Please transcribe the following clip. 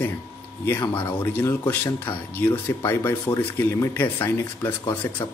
हैं। ये हमारा ओरिजिनल क्वेश्चन था, 0 से pi by 4 इसकी लिमिट है, sine x plus cos x।